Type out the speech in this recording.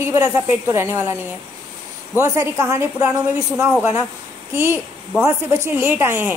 पर ऐसा पेट तो रहने वाला नहीं है। बहुत सारी कहानी पुराणों में भी सुना होगा ना कि बहुत से बच्चे लेट आए हैं।